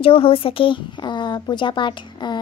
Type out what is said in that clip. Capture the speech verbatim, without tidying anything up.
जो हो सके पूजा पाठ।